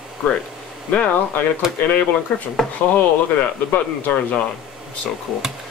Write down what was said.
Great. Now I'm going to click Enable Encryption. Oh, look at that. The button turns on. So cool.